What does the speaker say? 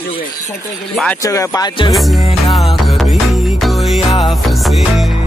5 हो गए, 5 हो गए। ना कभी कोई।